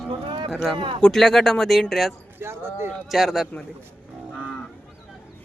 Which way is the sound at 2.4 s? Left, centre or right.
Right.